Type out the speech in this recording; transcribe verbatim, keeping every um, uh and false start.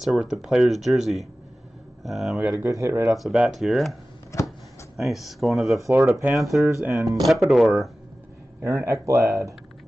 Are worth the player's jersey. Um, we got a good hit right off the bat here. Nice. Going to the Florida Panthers and Tepidor, Aaron Ekblad.